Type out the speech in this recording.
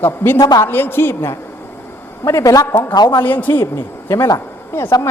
ก็บิณฑบาตเลี้ยงชีพนะ ไม่ได้ไปลักของเขามาเลี้ยงชีพนี่ใช่ไหมล่ะเนี่ยสัมมา